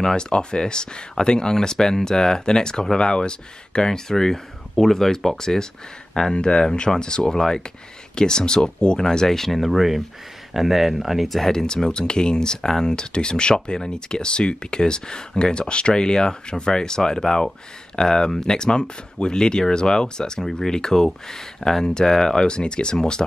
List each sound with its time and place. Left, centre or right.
0.0 s speech: centre
4.1 s speech: centre
11.5 s speech: centre